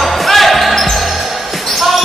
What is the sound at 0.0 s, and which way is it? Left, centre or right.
Basketball bounce, centre.